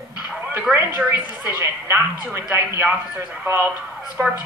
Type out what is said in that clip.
The grand jury's decision not to indict the officers involved sparked